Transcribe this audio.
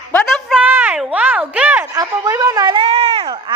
Butterfly. ว้าว good. เอาปรบมือให้เพื่อนหน่อยแล้ว